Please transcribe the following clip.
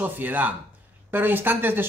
Sociedad. Pero instantes después